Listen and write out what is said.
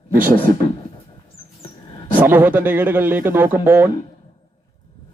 വിശ്വസിപ്പിൻ. സമൂഹത്തിന്റെ ഏടുകളിലേക്ക് നോക്കുമ്പോൾ.